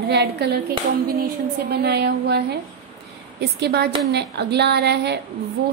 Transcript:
Red colour के combination से बनाया हुआ है। इसके बाद जो अगला आ रहा है वो।